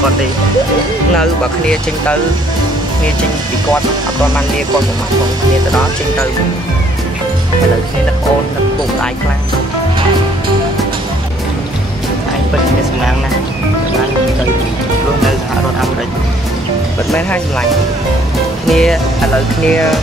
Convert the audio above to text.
គាត់ទេនៅបើគ្នាចេញទៅគ្នាចេញពីគាត់អត់ទាន់បានលាគាត់ប្រហែលផងគ្នាទៅដល់ចេញទៅឥឡូវគ្នានឹកអូននឹកពុកម្ដាយខ្លាំងឯងពិតជាមានសំណាងណាស់បានទៅរស់នៅសហរដ្ឋអាមេរិកពិតមែនហើយសម្លាញ់គ្នាឥឡូវគ្នា។